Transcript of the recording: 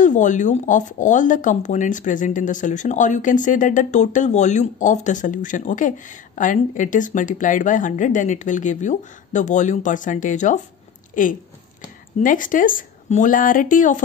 Volume of all the components present in the solution, or you can say that the total volume of the solution, okay, and it is multiplied by 100, then it will give you the volume percentage of A. Next is molarity of a